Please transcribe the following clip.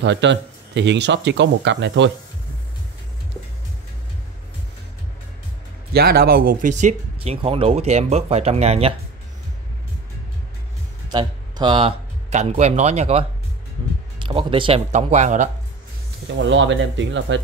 Thoại trên thì hiện shop chỉ có một cặp này thôi. Giá đã bao gồm phí ship, chuyển khoản đủ thì em bớt vài trăm ngàn nha. Đây, thờ cạnh của em nói nha các bác. Các bác có thể xem được tổng quan rồi đó. Nói chung là loa bên em tuyển là phải.